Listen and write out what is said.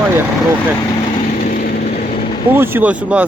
Трохи. Получилось у нас.